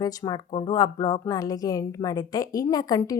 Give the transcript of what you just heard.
ಮಾಡಿಕೊಂಡು ಆ ಬ್ಲಾಗ್ನ ಅಲ್ಲಿಗೆ ಎಂಡ್ ಮಾಡಿದ್ದೆ. ಇನ್ನು ಕಂಟಿನ್ಯೂ.